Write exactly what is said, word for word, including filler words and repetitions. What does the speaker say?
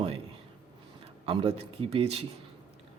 আমরা কি পেয়েছি?